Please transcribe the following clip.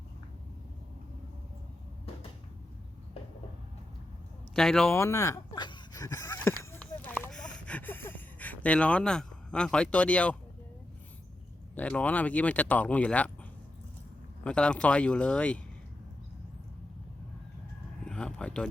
ใจร้อนน่ะ ใจร้อนน่ะอ่ะขออีกตัวเดียว ใจร้อนน่ะเมื่อกี้มันจะตอกลงอยู่แล้ว มันกำลังซอยอยู่เลย นะครับขออีกตัว